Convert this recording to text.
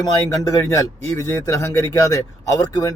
മായും കണ്ടു കഴിഞ്ഞാൽ ഈ വിജയത്തിൽ അഹങ്കരിക്കാതെ അവർക്ക് വേണ്ടി.